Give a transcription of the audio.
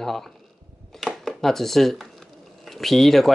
哈，那只是皮衣的关。